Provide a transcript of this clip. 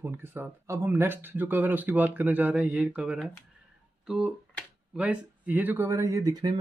Phone के साथ। अब हम नेक्स्ट जो कवर है उसकी बात करने जा रहे हैं, ये कवर है। तो गाइस ये जो कवर है ये दिखने में